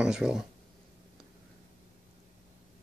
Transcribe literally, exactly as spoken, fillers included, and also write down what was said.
As well.